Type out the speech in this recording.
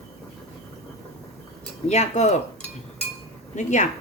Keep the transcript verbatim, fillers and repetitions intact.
ย่าก็ นึกอยาก